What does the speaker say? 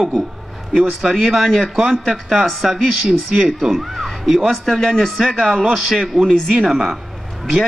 Bogu i ostvarivanje kontakta sa višim svijetom i ostavljanje svega lošeg u nizinama.